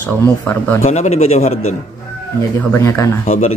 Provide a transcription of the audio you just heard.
Saumu fardhon. Kenapa dibaca fardhon? Menjadi khobarnya kana. Khobar.